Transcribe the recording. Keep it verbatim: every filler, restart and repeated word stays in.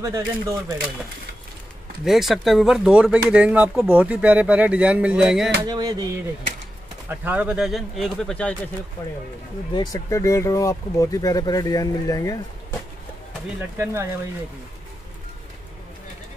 रुपये दर्जन, दो रुपये का भैया। देख सकते हो व्यूअर, दो रुपए की रेंज में आपको बहुत ही प्यारे प्यारे डिजाइन मिल जाएंगे। भैया ये देखिए अट्ठारह रुपये दर्जन, एक रुपये पचास पैसे पड़ेगा भैया। तो देख सकते हो डेढ़ रुपये में आपको बहुत ही प्यारे प्यारे डिजाइन मिल जाएंगे। अभी लटकन में आ जाए भैया, देखिए।